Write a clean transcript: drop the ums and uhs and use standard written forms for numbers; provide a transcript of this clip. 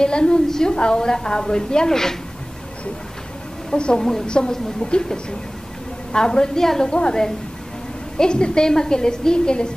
El anuncio, ahora abro el diálogo, ¿sí? Pues somos muy poquitos, ¿no? Abro el diálogo, a ver, este tema que les di, que les